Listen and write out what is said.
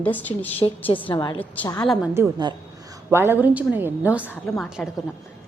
ఇండస్ట్రీని షేక్ చేసిన వాళ్ళు చాలామంది ఉన్నారు. వాళ్ళ గురించి మనం ఎన్నోసార్లు మాట్లాడుకున్నాం.